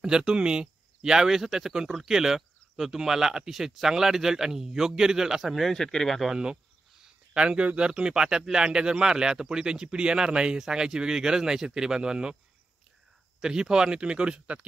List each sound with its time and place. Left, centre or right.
0.0 s speech: centre
5.6 s speech: centre
6.2 s speech: centre
13.4 s speech: centre